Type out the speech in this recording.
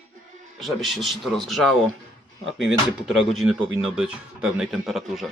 Żeby się jeszcze to rozgrzało. Tak mniej więcej 1,5 godziny powinno być w pełnej temperaturze.